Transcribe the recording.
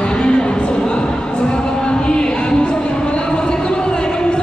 มีความสุขว่าสำหรับรางวัลนี้ผู้โชคดีของเราแล้วขอเสียงตบมือเลยครับผู้โช